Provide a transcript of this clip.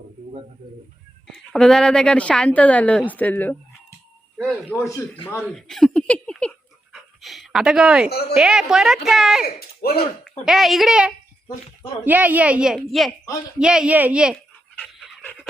आता जरा त्याकडे शांत झालं असतं. ए, जोशी मारी. आता काय? ए, परत काय? ए, इकडे ये. ये ये ये ये ये ये ये.